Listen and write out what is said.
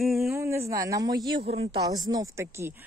Ну, не знаю, на моїх ґрунтах знов таки.